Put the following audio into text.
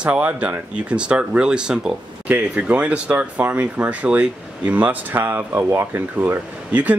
That's how I've done it. You can start really simple. Okay, if you're going to start farming commercially, you must have a walk-in cooler. You can